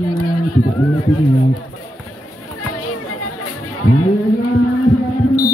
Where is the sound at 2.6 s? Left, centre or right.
Left.